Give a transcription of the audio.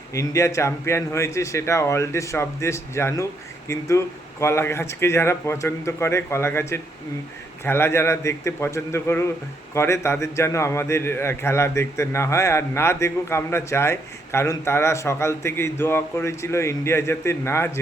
India champion হয়েছে সেটা ওয়ার্ল্ডের সব দেশ জানুক, কিন্তু কলা গাছকে যারা পছন্দ করে, কলা গাছের খেলা যারা দেখতে পছন্দ করে তাদের যেন আমাদের খেলা দেখতে না হয় আর না দেখুক আমরা চাই। কারণ তারা সকাল থেকেই দোয়া করেছিল ইন্ডিয়া যাতে না।